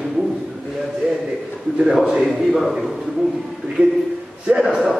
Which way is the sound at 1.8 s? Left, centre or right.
Centre.